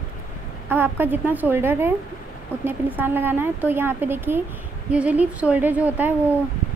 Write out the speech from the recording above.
अब आपका जितना शोल्डर है उतने पे निशान लगाना है। तो यहाँ पे देखिए यूजुअली शोल्डर जो होता है वो